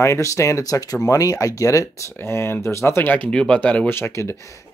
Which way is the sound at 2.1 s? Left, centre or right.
Left.